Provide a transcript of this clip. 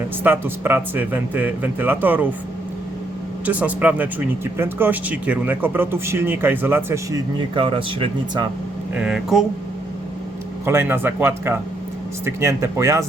Status pracy wentylatorów, czy są sprawne czujniki prędkości, kierunek obrotów silnika, izolacja silnika oraz średnica kół. Kolejna zakładka, styknięte pojazdy.